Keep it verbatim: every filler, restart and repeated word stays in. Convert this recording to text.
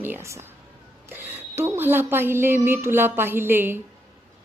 मी असा. तू मला पाहिले, मी तुला पाहिले.